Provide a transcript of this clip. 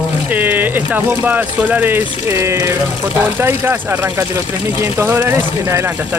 Estas bombas solares fotovoltaicas arrancan de los 3.500 dólares en adelante, hasta